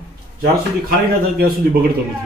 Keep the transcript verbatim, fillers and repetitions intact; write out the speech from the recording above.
જ્યાં સુધી ખાલી ના થાય ત્યાં સુધી બગડતો નથી.